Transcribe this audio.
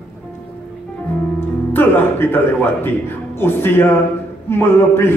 Telah kita lewati usia melebihi.